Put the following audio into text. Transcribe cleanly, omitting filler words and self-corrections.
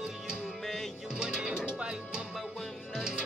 You, man. You wanna fight one by one, not.